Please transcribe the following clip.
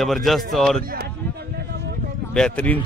ज़बरदस्त और बेहतरीन।